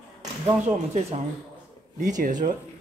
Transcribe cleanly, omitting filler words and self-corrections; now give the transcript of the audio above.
比方说，我们最常理解的说。